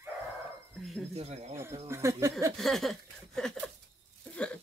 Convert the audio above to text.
No te regalo la casa.